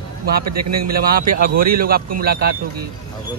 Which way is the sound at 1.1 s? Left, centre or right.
Right.